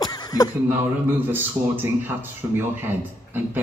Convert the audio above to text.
You can now remove a swaddling hat from your head and